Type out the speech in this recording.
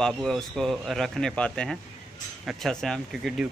बाबू है उसको रख नहीं पाते हैं अच्छा से हम, क्योंकि।